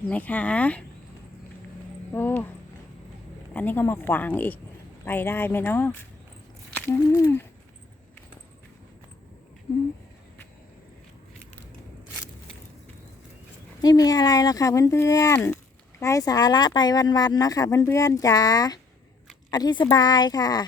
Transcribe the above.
เห็นไหมคะ โอ้ อันนี้ก็มาขวางอีก ไปได้ไหมเนาะ ไม่มีอะไรแล้วค่ะเพื่อนๆไร้สาระไปวันๆนะคะเพื่อนๆจ๋า เอาที่สบายค่ะ